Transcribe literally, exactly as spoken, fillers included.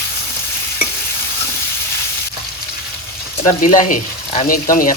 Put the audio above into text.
এটা বিলাহী আমি একদম ইয়াত।